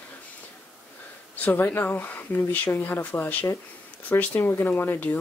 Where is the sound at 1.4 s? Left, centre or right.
Left.